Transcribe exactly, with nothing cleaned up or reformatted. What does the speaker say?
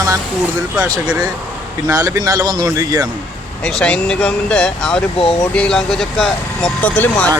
കാണാൻ കൂടുതൽ പ്രേക്ഷകർ പിന്നാലെ പിന്നാലെ വന്നുകൊണ്ടിരിക്കുകയാണ്. ഈ ഷൈൻ നിഗമിന്റെ ആ ഒരു ബോഡി ലാംഗ്വേജ് ഒക്കെ മൊത്തത്തിൽ മാറ്റി.